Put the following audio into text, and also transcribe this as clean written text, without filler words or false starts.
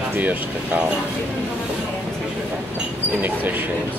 Pijesz kakao. I nie chcesz się.